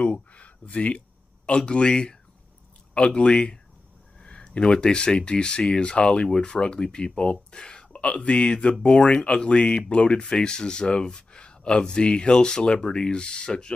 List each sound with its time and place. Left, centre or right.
0.0 s a sound: left
1.6 s speech: left
4.2 s speech: left